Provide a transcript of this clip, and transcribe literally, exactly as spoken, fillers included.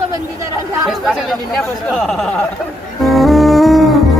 ಬಂದಿದಾರಲ್ಲ. ನಿನ್ನೆ ಫಸ್ಟ್.